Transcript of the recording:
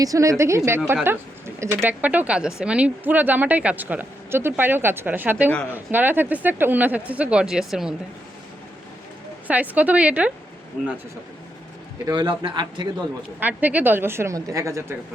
পিছনে দেখি ব্যাক পার্টটা, এই যে ব্যাক পার্টেও কাজ আছে, মানে পুরো জামাটাই কাজ করা, চতুর্পাড়েও কাজ করা, সাথে গাড়া থাকতেছে, একটা উন্না থাকতেছে গর্জিয়াসের মধ্যে। সাইজ কত ভাই এটার? উন্না আছে সাথে। এটা হলো আপনার 8 থেকে 10 বছর। 8 থেকে 10 বছরের মধ্যে। 1000 টাকা।